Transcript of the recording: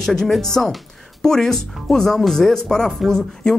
De medição. Por isso, usamos esse parafuso e um